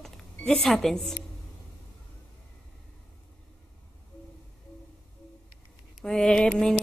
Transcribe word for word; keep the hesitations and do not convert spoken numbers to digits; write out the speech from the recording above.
This happens. Wait a minute.